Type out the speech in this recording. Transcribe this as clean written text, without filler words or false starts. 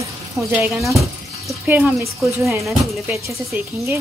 हो जाएगा ना तो फिर हम इसको जो है ना चूल्हे पे अच्छे से सेकेंगे।